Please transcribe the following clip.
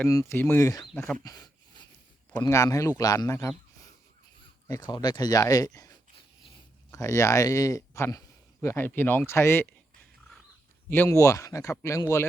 เป็นฝีมือนะครับ ผลงานให้ลูกหลานนะครับ ให้เขาได้ขยายพันธุ์เพื่อให้พี่น้องใช้ เลี้ยงวัวนะครับเลี้ยงวัว